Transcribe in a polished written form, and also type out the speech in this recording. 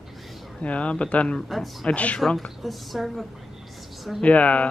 Yeah, but then it shrunk. The cervical. Yeah.